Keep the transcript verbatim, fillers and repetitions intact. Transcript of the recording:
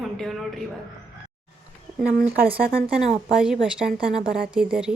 ಹೊಂಟೇವ್ ನೋಡ್ರಿ ಇವಾಗ. ನಮ್ಮನ್ನ ಕಳ್ಸಾಕಂತ ನಮ್ಮ ಅಪ್ಪಾಜಿ ಬಸ್ ಸ್ಟ್ಯಾಂಡ್ ತನಕ ಬರತ್ತಿದ್ದರಿ.